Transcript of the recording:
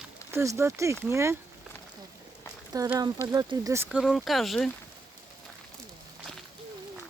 To jest dla tych, nie? Ta rampa dla tych deskorolkarzy.